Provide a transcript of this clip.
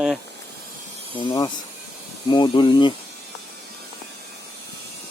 У нас модульні.